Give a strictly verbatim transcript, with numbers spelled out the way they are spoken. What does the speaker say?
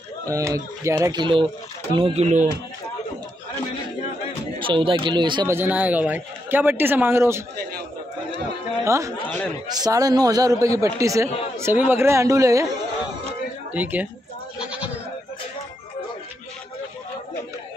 ग्यारह किलो, नौ किलो, चौदह किलो ऐसा वजन आएगा भाई। क्या पट्टी से मांग रहे हो? हाँ, साढ़े नौ हज़ार रुपये की पट्टी से। सभी बकरे अंडूले है, ठीक है।